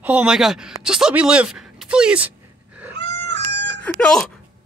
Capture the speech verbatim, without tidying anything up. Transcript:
Oh my god, just let me live, please. No.